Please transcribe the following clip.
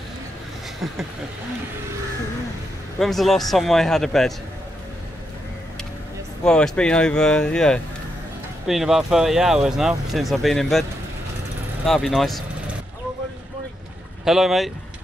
When was the last time I had a bed? Well, it's been over, yeah, been about 30 hours now since I've been in bed. That'd be nice. Hello, mate.